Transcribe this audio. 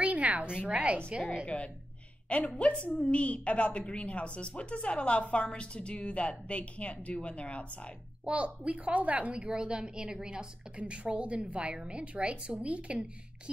Greenhouse, right, good. Very good. And what's neat about the greenhouses? What does that allow farmers to do that they can't do when they're outside? Well, we call that when we grow them in a greenhouse a controlled environment, right? So we can keep